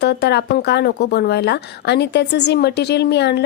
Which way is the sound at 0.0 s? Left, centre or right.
Left.